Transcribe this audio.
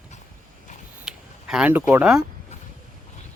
Hand కూడా.